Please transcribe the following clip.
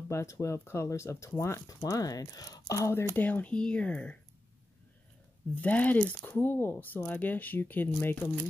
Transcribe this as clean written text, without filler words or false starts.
By 12 colors of twine. Oh, they're down here. That is cool. So I guess you can make them.